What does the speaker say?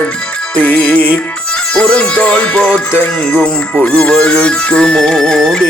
புறந்தோள் போத்தெங்கும் புழுவழுக்கு மூடி.